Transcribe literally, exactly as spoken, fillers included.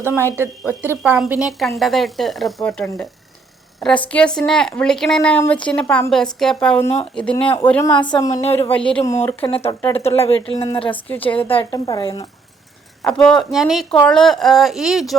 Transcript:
ുമായിട്ട് ഒത്തിരി പാമ്പിനെ കണ്ടതായിട്ട് റിപ്പോർട്ടുണ്ട്. റെസ്ക്യൂസിനെ വിളിക്കണതിനകം വെച്ച് തന്നെ പാമ്പ് എസ്കേപ്പ് ആവുന്നു. ഇതിന് ഒരു മാസം മുന്നേ ഒരു വലിയൊരു മൂർഖനെ തൊട്ടടുത്തുള്ള വീട്ടിൽ നിന്ന് റെസ്ക്യൂ ചെയ്തതായിട്ടും പറയുന്നു. അപ്പോൾ ഞാൻ ഈ കോള് ഈ.